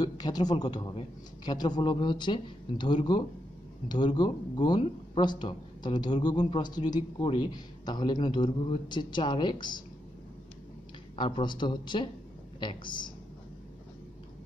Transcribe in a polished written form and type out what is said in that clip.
ক্ষেত্রফল কত হবে? ক্ষেত্রফল হবে হচ্ছে দৈর্ঘ্য গুণ প্রস্থ। তাহলে দৈর্ঘ্য গুণ প্রস্থ যদি করি তাহলে এখানে দৈর্ঘ্য হচ্ছে 4x আর প্রস্থ হচ্ছে x।